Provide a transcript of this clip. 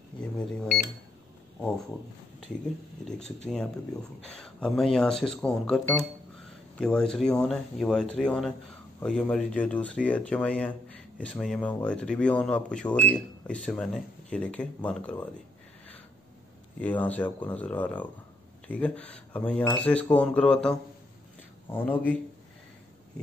ये मेरी wire of होगी, ठीक है। ये देख सकते हैं यहाँ पे भी ऑफ होगी। अब मैं यहाँ से इसको ऑन करता हूँ, ये Y3 on है, ये Y3 on है, और ये मेरी जो दूसरी HMI है इसमें ये मैं Y3 भी ऑन आपको शो हो रही है। इससे मैंने ये देखे बंद करवा दी, ये यहाँ से आपको नज़र आ रहा होगा, ठीक है। अब मैं यहाँ से इसको ऑन करवाता हूँ, ऑन होगी।